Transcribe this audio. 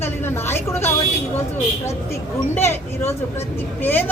కలిగిన నాయకుడు కాబట్టి ఈరోజు ప్రతి గుండె, ఈరోజు ప్రతి పేద.